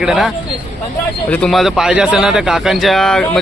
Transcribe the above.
इकडे ना, म्हणजे तुम्हाला जर पाहिजे असेल ना तर काकांच्या.